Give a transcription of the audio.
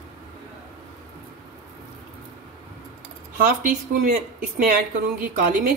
Half tea spoon में इसमें add करूंगी काली मिर्च।